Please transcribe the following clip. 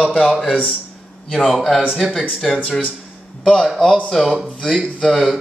Help out as, you know, as hip extensors, but also the